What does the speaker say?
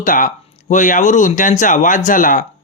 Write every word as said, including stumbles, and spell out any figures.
होता व यावरून त्यांचा वाद झाला.